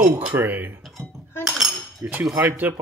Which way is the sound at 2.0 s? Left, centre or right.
Right.